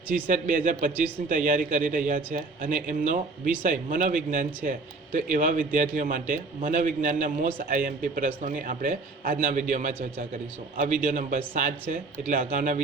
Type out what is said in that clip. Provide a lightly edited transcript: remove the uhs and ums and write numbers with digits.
GSET 2025ની તૈયારી કરી રહ્યા છે અને એમનો વિષય મનોવિજ્ઞાન છે, તો એવા વિદ્યાર્થીઓ માટે મનોવિજ્ઞાનના મોસ્ટ આઈએમપી પ્રશ્નોની આપણે આજના વિડીયોમાં ચર્ચા કરીશું. આ વિડીયો નંબર 7 છે, એટલે અગાઉના.